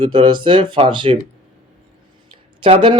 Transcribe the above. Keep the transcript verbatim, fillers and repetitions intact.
উত্তর হচ্ছে ফার্সি। চাঁদের।